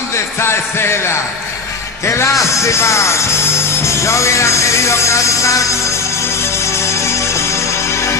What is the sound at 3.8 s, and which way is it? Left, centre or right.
Music, left.